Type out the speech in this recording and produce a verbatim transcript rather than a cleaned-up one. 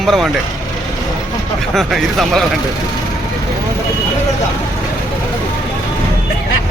సంబరం అంటే ఇది సంబరాలు అంటే.